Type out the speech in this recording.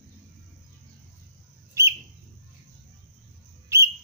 (no speech)